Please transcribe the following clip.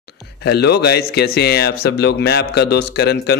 Hello guys, कैसे हैं आप सब लोग। मैं आपका दोस्त करण।